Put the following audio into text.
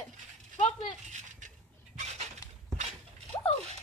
Front flip. Woo!